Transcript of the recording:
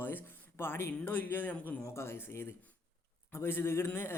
Guys. അപ്പോൾ ആടെ ഉണ്ടോ ഇല്ലയോ എന്ന് നമുക്ക് നോക്കാം ഗൈസ്. ഏത് അപ്പോൾ ഗൈസ് ഇത് ഇവിടുന്ന്.